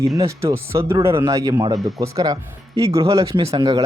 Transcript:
ಇನ್ನಷ್ಟು ಸದೃಢರನ್ನಾಗಿ ಮಾಡೋದಕ್ಕೋಸ್ಕರ ಈ ಗೃಹಲಕ್ಷ್ಮಿ ಸಂಘಗಳ.